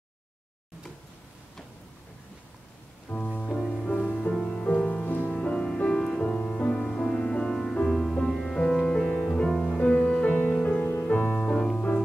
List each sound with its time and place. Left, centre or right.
3.1 s music: left
3.5 s music: centre
4.3 s music: centre
5.0 s music: left
5.3 s music: centre